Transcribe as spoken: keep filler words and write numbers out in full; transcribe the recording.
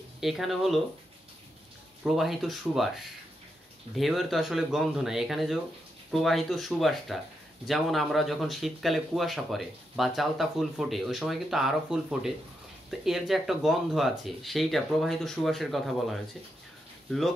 এখানে হলো প্রবাহিত সুবাস। ঢেউয়ের তো আসলে গন্ধ নাই, এখানে যে প্রবাহিত সুবাসটা, যেমন আমরা যখন শীতকালে কুয়াশা পড়ে বা চালতা ফুল ফোটে, ওই সময় কিন্তু আরও ফুল ফোটে, তো এর যে একটা গন্ধ আছে সেইটা প্রবাহিত সুবাসের কথা বলা হয়েছে।